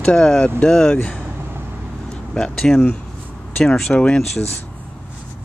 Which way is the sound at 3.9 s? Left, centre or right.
Left.